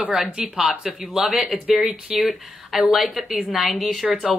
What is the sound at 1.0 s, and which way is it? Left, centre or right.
A woman's voice, centre.